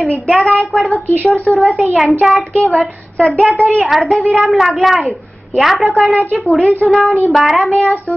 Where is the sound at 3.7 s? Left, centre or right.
Centre.